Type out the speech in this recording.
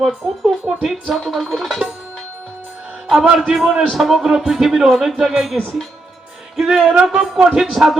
কত কঠিন সাধনা করেছে। আমার জীবনে সমগ্র পৃথিবীর অনেক জায়গায় গেছি, কিন্তু এরকম কঠিন সাধনা।